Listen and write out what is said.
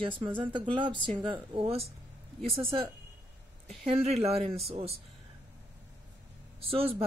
منٛز۔ تہٕ گُلاب سِنٛگھ اوس، یُس ہسا ہینری لارنس اوس، سُہ اوس۔